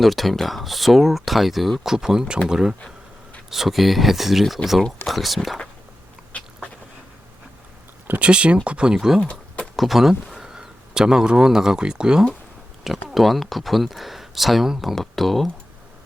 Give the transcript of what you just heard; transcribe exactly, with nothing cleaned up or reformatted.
놀이터입니다. 소울타이드 쿠폰 정보를 소개해 드리도록 하겠습니다. 최신 쿠폰이고요. 쿠폰은 자막으로 나가고 있고요. 또한 쿠폰 사용 방법도.